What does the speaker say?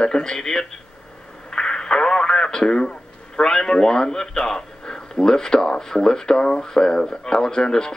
Seconds. Intermediate. 2, Primary 1. Liftoff. Liftoff. Liftoff of Alexander.